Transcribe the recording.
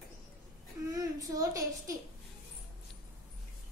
So tasty.